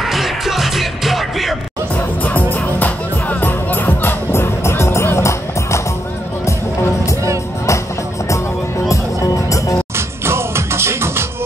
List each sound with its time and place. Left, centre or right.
0.0 s music: centre
2.2 s music: left
8.8 s music: left
9.9 s music: right